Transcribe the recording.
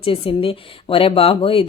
వచ్చేసింది. ఒరే బాబు, ఇది.